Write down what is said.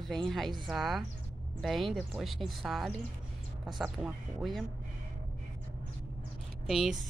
Vem enraizar bem depois, quem sabe, passar por uma cuia. Tem esse.